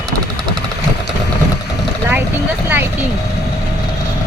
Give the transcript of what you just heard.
लाइटिंगच lighting.